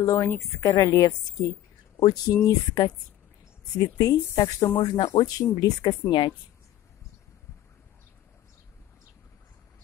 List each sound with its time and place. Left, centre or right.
0.0 s a woman's voice: left
4.8 s speech: left